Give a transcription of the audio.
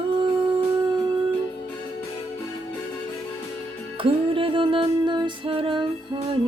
그래도 난 널 사랑하니까.